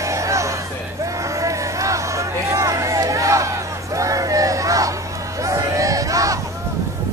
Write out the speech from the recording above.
Turn it up! Turn it up! Turn it up!